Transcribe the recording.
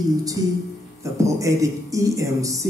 The Poetic EMC.